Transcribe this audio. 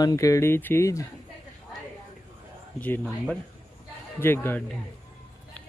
केड़ी चीज, जे नंबर जे गाड़ी।